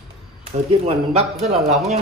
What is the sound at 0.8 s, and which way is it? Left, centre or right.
Speech, right.